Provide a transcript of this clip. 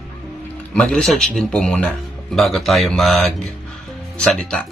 Mag-research din po muna bago tayo magsalita.